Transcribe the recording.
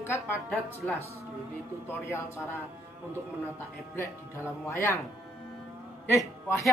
Singkat, padat, jelas. Ini tutorial cara untuk menata eblek di dalam wayang. Wayang.